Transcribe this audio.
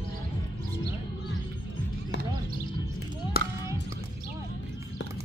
Good run. 4-9-1.